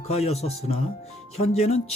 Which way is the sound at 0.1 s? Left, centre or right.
Left.